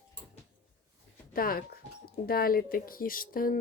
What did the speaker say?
Так, далі такі штани.